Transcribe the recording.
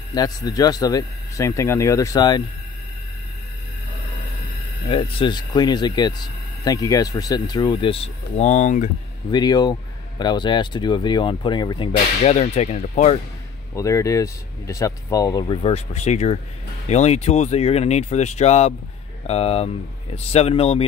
That's the gist of it. Same thing on the other side. It's as clean as it gets. Thank you guys for sitting through this long video, but I was asked to do a video on putting everything back together and taking it apart. Well, there it is. You just have to follow the reverse procedure. The only tools that you're going to need for this job is 7mm.